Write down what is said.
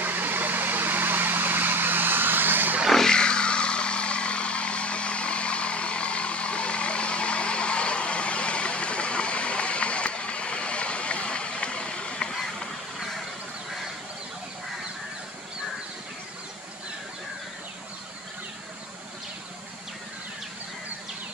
(no speech)